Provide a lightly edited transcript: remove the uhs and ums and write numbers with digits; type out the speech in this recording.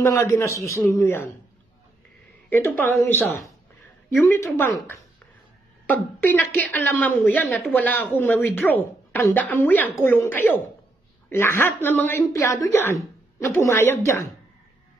Mga ginastos ninyo yan. Ito pa ang isa. Yung Metrobank, pag pinakialaman mo yan at wala akong ma-withdraw, tandaan mo yan, kulong kayo. Lahat ng mga empleyado dyan na pumayag dyan.